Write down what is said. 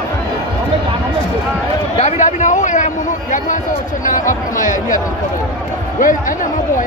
Dabi dabi na wo yɛ mu no yɛ ma sɛ ɔkyɛ na ɔma yɛ ni ɛno nkɔ. Wei ɛna ma bɔ.